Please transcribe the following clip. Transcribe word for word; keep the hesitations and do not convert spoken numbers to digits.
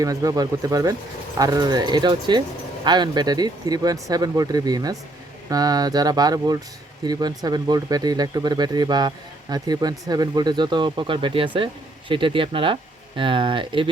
BMS ব্যবহার করতে পারবেন। আর এটা হচ্ছে ion battery, three point seven ভোল্টের বিএমএস। যারা বারো volt three point seven volt battery, ল্যাপটপের ব্যাটারি বা three point seven ভোল্টের যত প্রকার ব্যাটারি আছে, সেটা দিয়ে আপনারা এই।